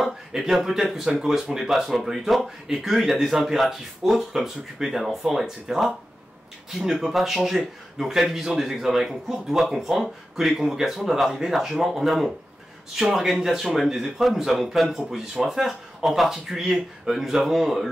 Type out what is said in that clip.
Eh bien peut-être que ça ne correspondait pas à son emploi du temps et qu'il a des impératifs autres, comme s'occuper d'un enfant, etc., qui ne peut pas changer. Donc la division des examens et concours doit comprendre que les convocations doivent arriver largement en amont. Sur l'organisation même des épreuves, nous avons plein de propositions à faire. En particulier, nous avons